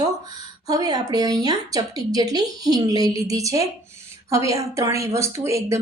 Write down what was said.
હવે આપણે અહીંયા ચપટીક જેટલી હિંગ લઈ લીધી છે. હવે આ ત્રણેય વસ્તુ એકદમ